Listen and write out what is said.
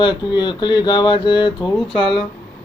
તું એકલી ગાવા જઈએ થોડું ચાલે.